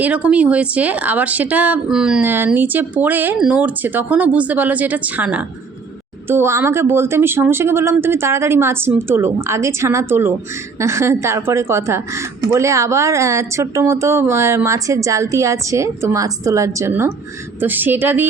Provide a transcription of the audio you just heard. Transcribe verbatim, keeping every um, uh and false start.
এরকমই হয়েছে। আবার সেটা নিচে পড়ে নড়ছে, তখনও বুঝতে পারলো যে এটা ছানা। তো আমাকে বলতে আমি সঙ্গে সঙ্গে বললাম, তুমি তাড়াতাড়ি মাছ তোলো, আগে ছানা তোলো, তারপরে কথা বলে। আবার ছোট্ট মতো মাছের জালতি আছে তো মাছ তোলার জন্য, তো সেটা দিয়ে।